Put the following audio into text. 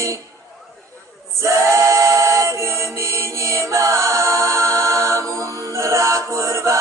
Dzëkô mi ni ma, mądra kùrwa.